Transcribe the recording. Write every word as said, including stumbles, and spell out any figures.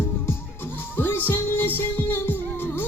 তোর শ্যামলা শ্যামলা।